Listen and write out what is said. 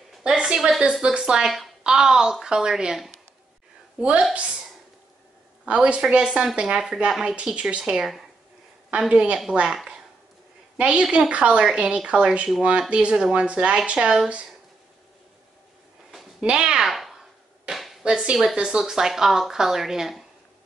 Let's see what this looks like all colored in. Whoops. I always forget something. I forgot my teacher's hair. I'm doing it black. Now you can color any colors you want. These are the ones that I chose. Now, let's see what this looks like all colored in.